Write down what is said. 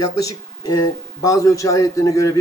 Yaklaşık bazı ölçü aletlerine göre.